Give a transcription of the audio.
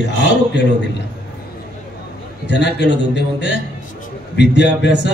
ಯಾರೂ ಕೇಳೋದಿಲ್ಲ. ಜನ ಕೇಳೋದು ಒಂದೇ ಒಂದೇ, ವಿದ್ಯಾಭ್ಯಾಸ.